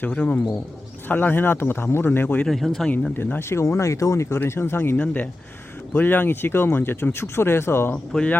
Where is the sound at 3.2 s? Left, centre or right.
Left.